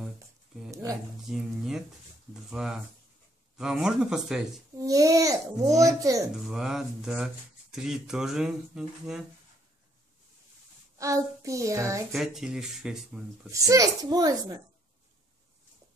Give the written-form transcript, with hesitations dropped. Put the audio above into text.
Один нет. Два. Два можно поставить? Нет, вот. Нет. Два, да. Три тоже нельзя. А 5. Так, 5 или 6 можно поставить. 6 можно.